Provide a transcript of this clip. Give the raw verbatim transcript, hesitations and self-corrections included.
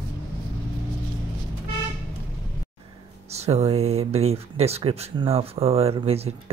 So a brief description of our visit.